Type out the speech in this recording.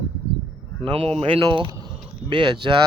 નવમો મહિનો 2000.